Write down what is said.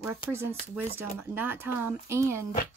Represents wisdom, nighttime and